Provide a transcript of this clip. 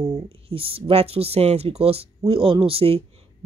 his rightful sense, because we all know say.